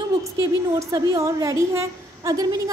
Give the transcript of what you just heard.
Books के भी notes सभी और रेडी है। अगर मेरी।